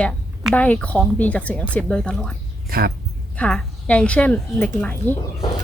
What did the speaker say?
ได้ของดีจากสิ่งศักดิ์สิทธิ์โดยตลอด ครับ ค่ะ อย่างเช่นเหล็กไหล